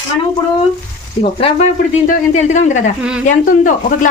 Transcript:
మనం ఇప్పుడు ఇగో రవ్వ ఇప్పుడు దీంతో ఎంత హెల్త్గా ఉంది కదా, ఎంత ఉందో ఒక.